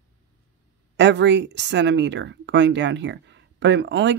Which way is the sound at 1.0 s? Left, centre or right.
Right.